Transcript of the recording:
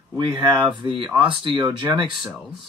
We have the osteogenic cells.